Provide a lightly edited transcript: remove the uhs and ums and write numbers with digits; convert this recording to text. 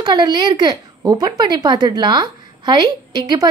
கலர்லயே இருக்கு. ஓபன் பண்ணி பார்த்துடலாம். ஹை, இங்க.